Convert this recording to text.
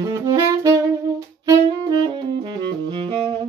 (no speech)